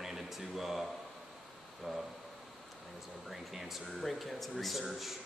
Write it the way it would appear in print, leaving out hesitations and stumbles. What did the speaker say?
Donated to I think it was brain cancer. Brain cancer research.